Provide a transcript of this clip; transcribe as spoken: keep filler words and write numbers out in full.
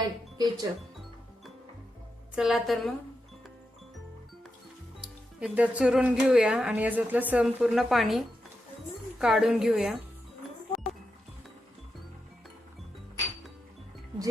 Ketchup. चला तर मग एकदा चुरून घेऊया आणि याच्यातलं संपूर्ण पाणी काढून घेऊया.